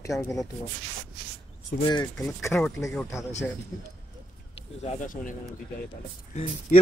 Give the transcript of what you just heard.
क्या गलत हुआ? सुबह गलत करवट लेके उठा था शायद। ज़्यादा सोने का नतीजा ये पहले। ये।